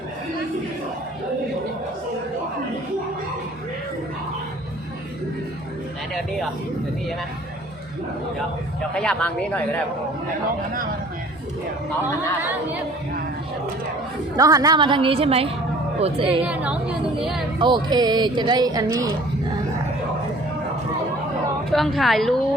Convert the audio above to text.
ไหนเดินนี่เหรอเดินนี่ใช่ไหม เดี๋ยวขยับมาทางนี้หน่อยก็ได้ผมให้น้องหันหน้ามา น้องหันหน้ามาทางนี้ใช่ไหมโอเค น้องยืนตรงนี้ โอเค จะได้อันนี้ ช่วงถ่ายรูป